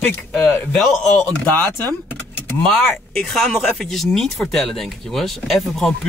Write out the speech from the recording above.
Ik wel al een datum, maar ik ga hem nog eventjes niet vertellen, denk ik, jongens. Even gewoon puur.